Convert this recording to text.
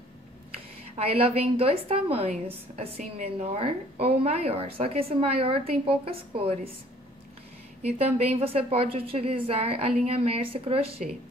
Aí ela vem em dois tamanhos, assim, menor ou maior. Só que esse maior tem poucas cores. E também você pode utilizar a linha Mercy Crochê.